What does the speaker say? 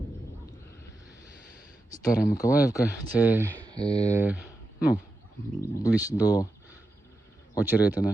Стара Миколаївка, це ну, ближче до Очеретина.